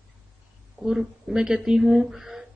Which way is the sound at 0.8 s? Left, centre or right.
Centre.